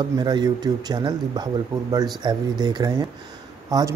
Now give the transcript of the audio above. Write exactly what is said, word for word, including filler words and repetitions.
मेरा YouTube channel the Bahawalpur birds aviary देख रहे हैं। आज।